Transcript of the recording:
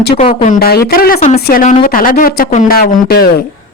ఉంచుకోకుండా, ఇతరుల సమస్యలో నువ్వు తలదూర్చకుండా ఉంటే.